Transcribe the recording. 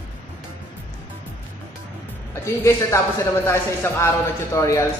At yun guys, natapos na naman tayo sa isang araw ng tutorial.